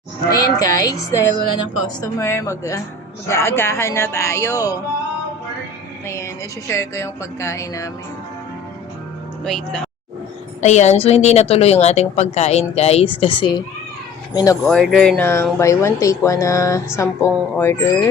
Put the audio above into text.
Ayan guys, dahil wala ng customer, mag-aagahan na tayo. Ayan, i-share ko yung pagkain namin. Wait lang. Ayan, so hindi natuloy yung ating pagkain guys kasi may nag-order ng buy one take one na 10 order.